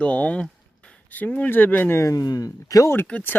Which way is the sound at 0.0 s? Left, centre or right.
Left.